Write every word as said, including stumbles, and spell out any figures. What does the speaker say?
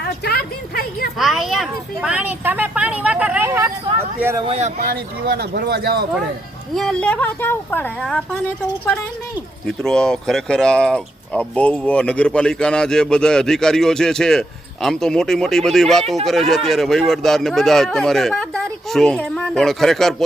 ચાર દિન થઈ ગયા. હા, એમ પાણી, તમે પાણી વગર રહી શકશો? અત્યારે અહીંયા પાણી પીવાના ભરવા જવા પડે. અહીંયા લેવા જવું પડે, આપણને તો ઉપડે નહીં. મિત્રો, ખરેખર આ આ બહુ નગરપાલિકાના જે બધા અધિકારીઓ છે છે આમ તો મોટી મોટી બધી વાતો કરે છે અત્યારે વહીવટદાર ને બધા જ તમારે જવાબદારી કોની શું છે? પણ ખરેખર.